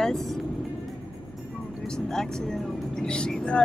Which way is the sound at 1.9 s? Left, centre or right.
Centre.